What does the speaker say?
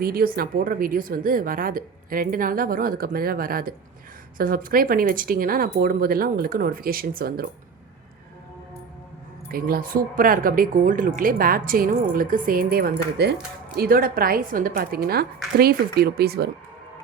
Videos, நான் போடுற videos வந்து வராது. 2 நாள் தான் வரும், அதுக்கு மேலே வராது. ஸோ சப்ஸ்கிரைப் பண்ணி வச்சிட்டிங்கன்னா நான் போடும்போதெல்லாம் உங்களுக்கு நோட்டிஃபிகேஷன்ஸ் வந்துடும். ஓகேங்களா? சூப்பராக இருக்குது. அப்படியே கோல்டு லுக்லேயே பேக் செயினும் உங்களுக்கு சேர்ந்தே வந்துடுது. இதோட ப்ரைஸ் வந்து பார்த்தீங்கன்னா 350 ருபீஸ் வரும்.